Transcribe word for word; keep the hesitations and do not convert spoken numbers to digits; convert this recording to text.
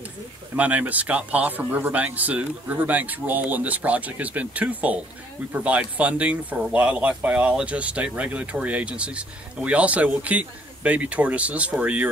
And my name is Scott Paugh from Riverbanks Zoo. Riverbanks' role in this project has been twofold. We provide funding for wildlife biologists, state regulatory agencies, and we also will keep baby tortoises for a year.